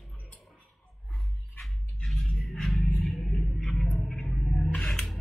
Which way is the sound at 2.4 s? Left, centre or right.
Centre.